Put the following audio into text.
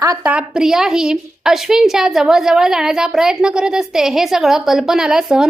आता प्रिया ही अश्विनच्या जवळजवळ जाण्याचा प्रयत्न करत असते. हे सगळं कल्पनाला सहन.